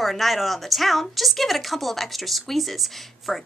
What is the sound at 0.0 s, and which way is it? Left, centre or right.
Speech, centre.